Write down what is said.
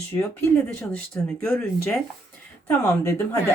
Pille de çalıştığını görünce tamam dedim, hadi.